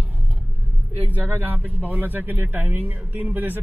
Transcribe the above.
एक जगह जहाँ पे कि बाउलाचा के लिए टाइमिंग 3 बजे से।